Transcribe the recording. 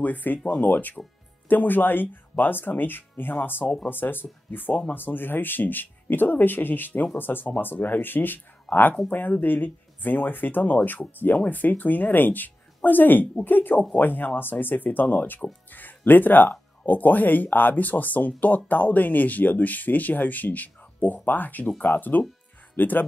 Do efeito anódico. Temos lá aí, basicamente, em relação ao processo de formação de raio-x. E toda vez que a gente tem o processo de formação de raio-x, acompanhado dele vem um efeito anódico, que é um efeito inerente. Mas aí, o que é que ocorre em relação a esse efeito anódico? Letra A. Ocorre aí a absorção total da energia dos feixes de raio-x por parte do cátodo. Letra